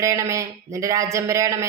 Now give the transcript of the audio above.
വരണമേ, നിന്റെ രാജ്യം വരണമേ.